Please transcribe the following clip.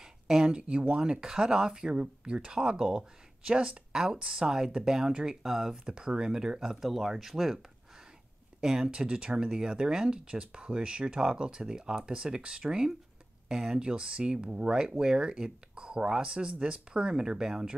And you want to cut off your toggle just outside the boundary of the perimeter of the large loop. And to determine the other end, just push your toggle to the opposite extreme, and you'll see right where it crosses this perimeter boundary.